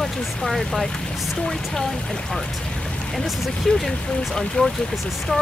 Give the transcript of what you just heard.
Much inspired by storytelling and art. And this was a huge influence on George Lucas's Star